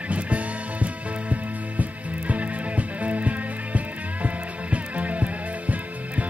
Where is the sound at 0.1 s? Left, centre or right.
Right.